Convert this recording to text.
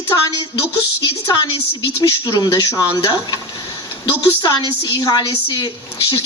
Tane 9 7 tanesi bitmiş durumda şu anda. 9 tanesi ihalesi şirket.